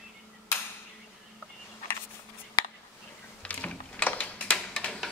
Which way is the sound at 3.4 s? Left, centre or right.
Left.